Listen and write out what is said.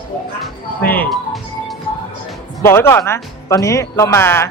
นี่ บอกไว้ก่อนนะ ตอนนี้เรามา